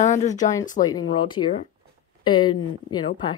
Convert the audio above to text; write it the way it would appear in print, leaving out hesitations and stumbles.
And there's Giant's Lightning Rod here in, you know, packaging.